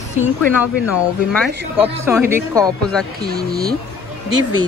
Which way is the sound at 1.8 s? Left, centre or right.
Centre.